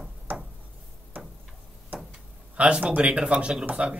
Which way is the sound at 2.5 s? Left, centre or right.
Right.